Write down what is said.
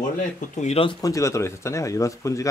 원래 보통 이런 스폰지가 들어있었잖아요. 이런 스폰지가.